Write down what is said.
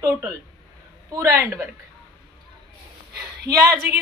Total पूरा hand work. यह आ जाएगी।